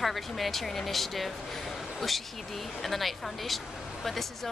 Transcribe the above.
Harvard Humanitarian Initiative, Ushahidi, and the Knight Foundation. But this is